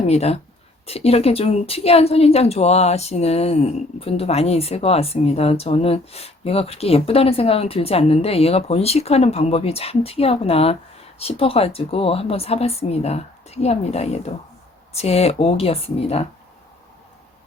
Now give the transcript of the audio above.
이렇게 좀 특이한 선인장 좋아하시는 분도 많이 있을 것 같습니다. 저는 얘가 그렇게 예쁘다는 생각은 들지 않는데 얘가 번식하는 방법이 참 특이하구나 싶어가지고 한번 사봤습니다. 특이합니다. 얘도. 제 5기였습니다.